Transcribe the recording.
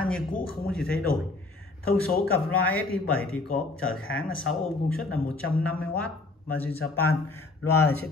Như cũ, không có gì thay đổi. Thông số cặp loa SI7 thì có trở kháng là 6 ohm, công suất là 150W, Made in Japan. Loa thì sẽ